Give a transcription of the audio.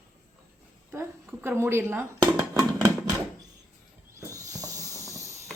இப்போ குக்கர் மூடிடலாம்.